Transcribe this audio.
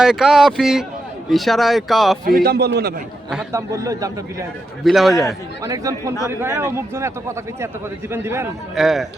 কাফি, ইশারায় কাফি। আমি দাম বলবো না ভাই, আমার দাম বললে ওই দামটা বিলা হয়ে যায়। বিলা হয়ে যায়। অনেকজন ফোন করে কয়, অমুকজন এত কথা কইছে, এত কথা দিবেন দিবেন। হ্যাঁ।